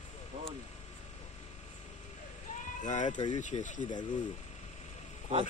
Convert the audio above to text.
Ja eto juče skida ruju.